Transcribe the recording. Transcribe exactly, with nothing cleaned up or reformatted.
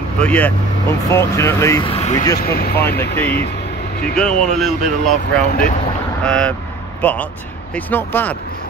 But yeah, unfortunately, we just couldn't find the keys. So you're gonna want a little bit of love round it, uh, but it's not bad.